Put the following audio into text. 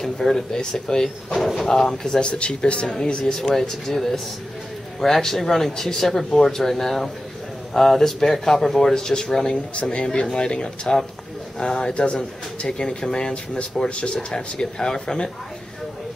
Converted basically, because that's the cheapest and easiest way to do this. We're actually running two separate boards right now. This bare copper board is just running some ambient lighting up top. It doesn't take any commands from this board, it's just attached to get power from it.